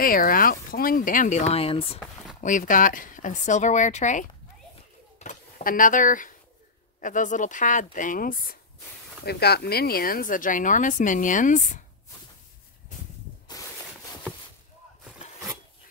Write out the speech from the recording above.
They are out pulling dandelions. We've got a silverware tray, another of those little pad things. We've got Minions, a ginormous Minions.